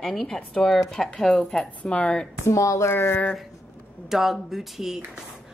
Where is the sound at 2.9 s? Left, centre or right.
Left.